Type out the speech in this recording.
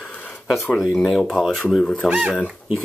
That's where the nail polish remover comes in.